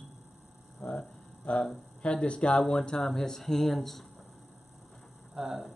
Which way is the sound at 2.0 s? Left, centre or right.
Left.